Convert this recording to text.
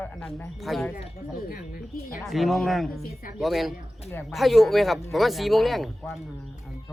พายุ 4 โมงแลง บ่แม่นพายุไหมครับ ประมาณ4 โมงแลง ก่อนอัน